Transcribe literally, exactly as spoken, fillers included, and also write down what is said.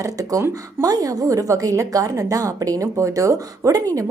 வரத்துக்கும் மாயாவும் ஒரு வகையில காரணம் தான் அப்படின்னு போது உடனே நம்ம.